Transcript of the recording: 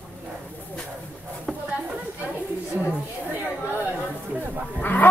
Well, that's what I'm thinking. She was in there good.